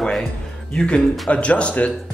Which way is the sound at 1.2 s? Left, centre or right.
Centre.